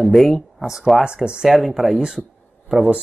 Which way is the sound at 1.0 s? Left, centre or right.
Centre.